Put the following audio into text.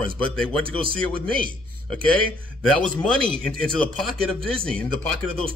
But they went to go see it with me, okay? That was money into the pocket of Disney, in the pocket of those.